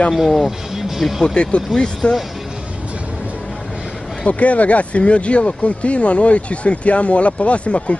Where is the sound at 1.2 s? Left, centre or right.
Left.